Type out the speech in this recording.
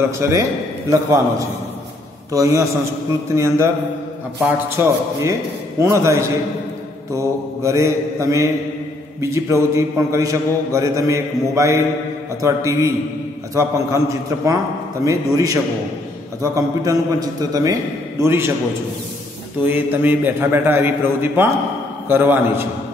અક્ષરે લખવાનો છે. તો અહીંયા સંસ્કૃતની અંદર આ પાઠ 6 એ પૂર્ણ થાય છે. તો ઘરે તમે બીજી પ્રવૃત્તિ પણ કરી શકો. ઘરે તમે એક મોબાઈલ અથવા ટીવી અથવા પંખાનું ચિત્ર પણ તમે દોરી શકો અથવા કમ્પ્યુટરનું પણ ચિત્ર તમે દોરી શકો છો. તો એ તમે બેઠા બેઠા એવી પ્રવૃત્તિ પણ કરવાની છે.